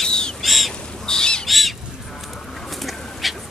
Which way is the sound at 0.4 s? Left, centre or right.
Centre.